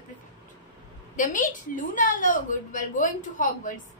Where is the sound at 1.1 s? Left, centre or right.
Left.